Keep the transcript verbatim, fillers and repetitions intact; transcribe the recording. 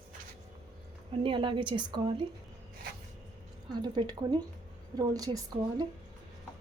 అన్నీ అలాగే చేసుకోవాలి. ఆలు పెట్టుకొని రోల్ చేసుకోవాలి.